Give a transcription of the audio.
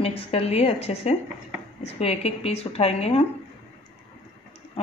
Mix कर लिए अच्छे से। इसको एक एक पीस उठाएंगे हम।